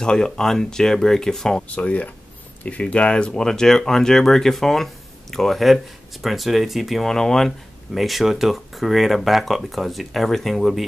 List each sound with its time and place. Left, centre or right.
0.0 s speech: centre
1.8 s speech: left; by 10.8 s centre